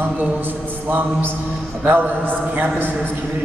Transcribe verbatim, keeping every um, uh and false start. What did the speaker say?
Jungles and slums, favelas, campuses, community.